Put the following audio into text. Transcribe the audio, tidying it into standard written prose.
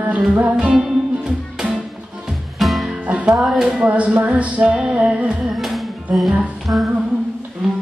Around. I thought it was myself that I found.